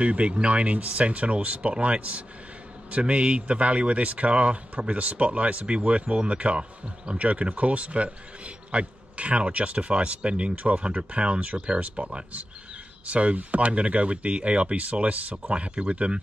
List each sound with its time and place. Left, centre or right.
0.0 s speech: right
11.8 s speech: right
15.5 s speech: right